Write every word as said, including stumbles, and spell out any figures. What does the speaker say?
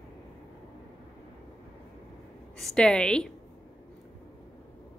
Stay.